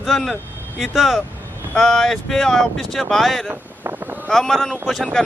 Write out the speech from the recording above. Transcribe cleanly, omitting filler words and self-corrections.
जण इथं SBI ऑफिसच्या बाहेर आमरण उपोषण करणार.